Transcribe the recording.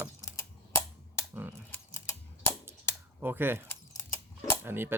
โอเค อันนี้เป็น